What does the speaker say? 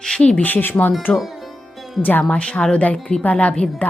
সেই বিশেষ মন্ত্র যা মা শারদার কৃপা লাভের।